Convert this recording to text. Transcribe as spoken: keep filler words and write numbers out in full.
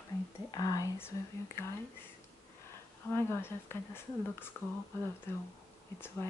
Paint the eyes with you guys. Oh my gosh, that kind of looks cool because of the it's white.